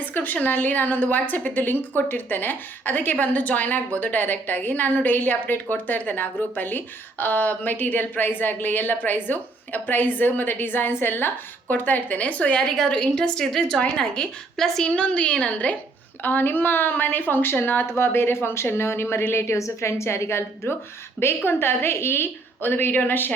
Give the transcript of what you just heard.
ಡಿಸ್ಕ್ರಿಪ್ಷನಲ್ಲಿ ನಾನೊಂದು ವಾಟ್ಸಪ್ ಇದ್ದು ಲಿಂಕ್ ಕೊಟ್ಟಿರ್ತೇನೆ, ಅದಕ್ಕೆ ಬಂದು ಜಾಯ್ನ್ ಆಗ್ಬೋದು ಡೈರೆಕ್ಟಾಗಿ. ನಾನು ಡೈಲಿ ಅಪ್ಡೇಟ್ ಕೊಡ್ತಾ ಇರ್ತೇನೆ ಆ ಗ್ರೂಪಲ್ಲಿ. ಮೆಟೀರಿಯಲ್ ಪ್ರೈಸ್ ಆಗಲಿ, ಎಲ್ಲ ಪ್ರೈಸ್ ಮತ್ತು ಡಿಸೈನ್ಸ್ ಎಲ್ಲ ಕೊಡ್ತಾ ಇರ್ತೇನೆ. ಸೊ ಯಾರಿಗಾದರೂ ಇಂಟ್ರೆಸ್ಟ್ ಇದ್ದರೆ ಜಾಯ್ನ್ ಆಗಿ. ಪ್ಲಸ್ ಇನ್ನೊಂದು ಏನಂದರೆ, ನಿಮ್ಮ ಮನೆ ಫಂಕ್ಷನ್ ಅಥವಾ ಬೇರೆ ಫಂಕ್ಷನ್, ನಿಮ್ಮ ರಿಲೇಟಿವ್ಸ್, ಫ್ರೆಂಡ್ಸ್ ಯಾರಿಗಾದರೂ ಬೇಕು ಅಂತಾದರೆ ಈ ಒಂದು ವಿಡಿಯೋನ ಶೇರ್.